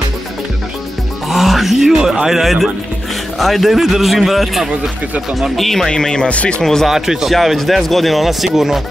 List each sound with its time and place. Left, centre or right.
1.3 s speech: centre
5.9 s speech: centre
6.6 s speech: centre
6.9 s a man's voice: centre
7.3 s speech: centre